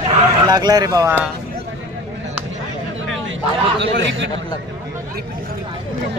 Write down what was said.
लागलाय रे बाबा.